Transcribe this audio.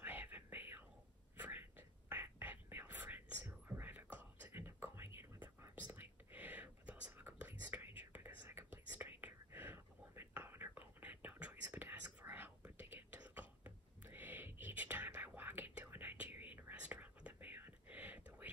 I have a male friend. I have male friends who arrive at clubs and end up going in with their arms linked with those of a complete stranger because that complete stranger, a woman out on her own, had no choice but to ask for help to get into the club. Each time I walk into a Nigerian restaurant with a man, the waiter.